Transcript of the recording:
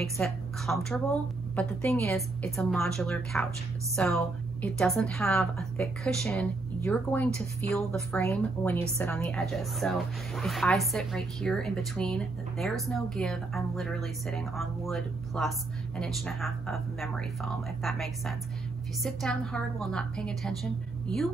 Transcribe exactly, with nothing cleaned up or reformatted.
Makes it comfortable. But the thing is, it's a modular couch, so it doesn't have a thick cushion. You're going to feel the frame when you sit on the edges. So if I sit right here in between, there's no give. I'm literally sitting on wood plus an inch and a half of memory foam, if that makes sense. If you sit down hard while not paying attention, you